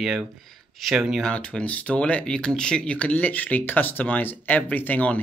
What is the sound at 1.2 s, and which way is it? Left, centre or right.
Speech, centre.